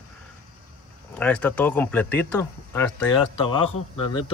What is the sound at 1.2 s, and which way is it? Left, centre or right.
Speech, centre.